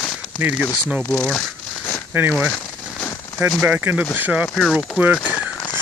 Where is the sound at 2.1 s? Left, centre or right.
Right.